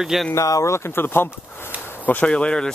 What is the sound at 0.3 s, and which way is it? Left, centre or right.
Speech, left.